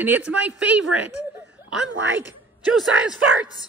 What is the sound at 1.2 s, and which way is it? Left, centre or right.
Laughter, centre.